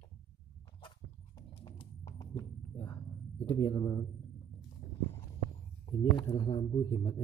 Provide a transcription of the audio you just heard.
Ya, hidup ya teman-teman. Ini adalah lampu hemat.